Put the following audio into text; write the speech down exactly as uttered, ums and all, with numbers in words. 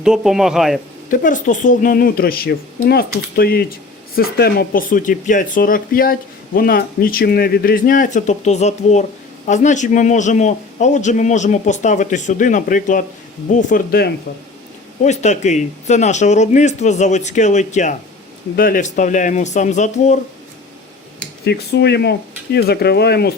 Допомагає. Тепер стосовно нутрощів. У нас тут стоїть система, по суті, п'ять сорок п'ять, вона нічим не відрізняється, тобто затвор. А значить, ми можемо, а отже, ми можемо поставити сюди, наприклад, буфер-демпфер. Ось такий. Це наше виробництво, заводське лиття. Далі вставляємо в сам затвор, фіксуємо і закриваємо.